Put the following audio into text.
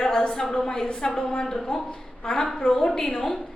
அது சாப்பிடுவோமா இது சாப்பிடுவோமான்னு இருக்கும். ஆனால் ப்ரோட்டீனும்.